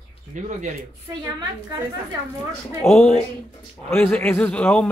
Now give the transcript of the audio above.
Libro diario. Se llama Cartas de Amor de Oh, ese es, oh,